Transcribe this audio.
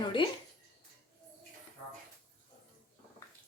ನೋಡಿ.